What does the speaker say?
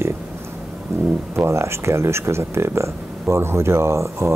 Palást kellős közepébe. Van, hogy a